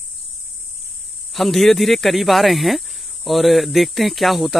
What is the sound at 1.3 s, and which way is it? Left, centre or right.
Speech, centre.